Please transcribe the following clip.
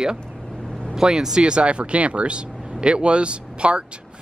Playing CSI for campers. It was parked.